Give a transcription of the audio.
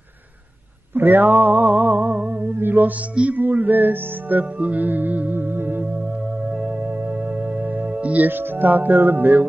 Prea milostivule stăpân, ești Tatăl meu.